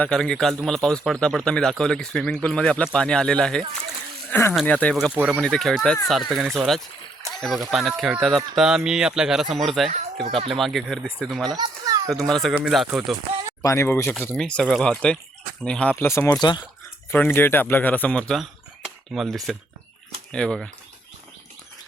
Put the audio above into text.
कारण की काल तुम्हाला पाऊस पडता पडता मी दाखवलं की स्विमिंग पूलमध्ये आपलं पाणी आलेलं आहे. आणि आता हे बघा, पोरं पण इथे खेळत आहेत, सार्थक आणि स्वराज. हे बघा, पाण्यात खेळतात. आता मी आपल्या घरासमोरच आहे. ते बघा, आपल्या मागे घर दिसते तुम्हाला. तर तुम्हाला सगळं मी दाखवतो. पाणी बघू शकता तुम्ही, सगळं वाहतंय. आणि हा आपला समोरचा फ्रंट गेट आहे आपल्या घरासमोरचा, तुम्हाला दिसेल. हे बघा.